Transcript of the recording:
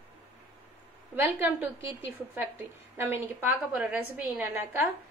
Welcome to Keerthi food factory. நம்ம இன்னைக்கு பார்க்க போகிற ரெசிபி என்னன்னாக்கா,